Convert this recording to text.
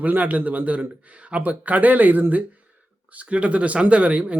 வெளிநாட்டிலேருந்து வந்தவர். அப்போ கடையில் இருந்து கிட்டத்தட்ட சந்தை வரையும்.